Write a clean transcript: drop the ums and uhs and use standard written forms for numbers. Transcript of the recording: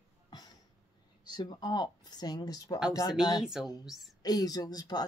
Some art things, but I don't know. Some easels. Easels, but I